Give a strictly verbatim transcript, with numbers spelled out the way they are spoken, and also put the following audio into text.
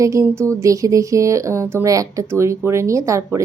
কিন্তু দেখে দেখে তোমরা একটা তৈরি করে নিয়ে তারপরে।